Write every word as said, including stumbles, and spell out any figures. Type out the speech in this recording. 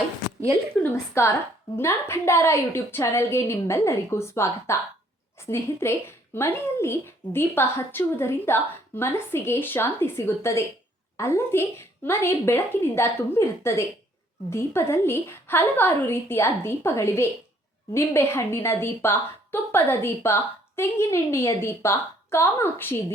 ಎಲ್ರಿಗೂ ನಮಸ್ಕಾರ. ಜ್ಞಾನ ಭಂಡಾರ ಯೂಟ್ಯೂಬ್ ಚಾನೆಲ್ಗೆ ನಿಮ್ಮೆಲ್ಲರಿಗೂ ಸ್ವಾಗತ. ಸ್ನೇಹಿತರೆ, ಮನೆಯಲ್ಲಿ ದೀಪ ಹಚ್ಚುವುದರಿಂದ ಮನಸ್ಸಿಗೆ ಶಾಂತಿ ಸಿಗುತ್ತದೆ. ಅಲ್ಲದೆ ಮನೆ ಬೆಳಕಿನಿಂದ ತುಂಬಿರುತ್ತದೆ. ದೀಪದಲ್ಲಿ ಹಲವಾರು ರೀತಿಯ ದೀಪಗಳಿವೆ. ನಿಂಬೆಹಣ್ಣಿನ ದೀಪ, ತುಪ್ಪದ ದೀಪ, ತೆಂಗಿನೆಣ್ಣೆಯ ದೀಪ, ಕಾಮಾಕ್ಷಿ.